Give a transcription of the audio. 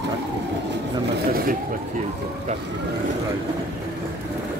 Namaste Chiesa, Road.